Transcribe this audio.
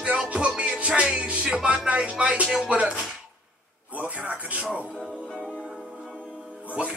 They don't put me in chains. Shit, my night might end with a. What can I control? What can